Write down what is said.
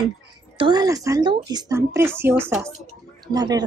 Todas las Aldo están preciosas, la verdad.